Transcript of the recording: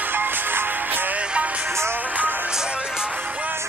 Ain't no telling what.